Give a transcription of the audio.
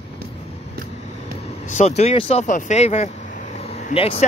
So do yourself a favor. Next